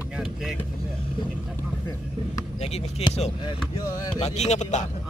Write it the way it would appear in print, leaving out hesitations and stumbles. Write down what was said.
Lagi mesti esok. Pagi dengan petang.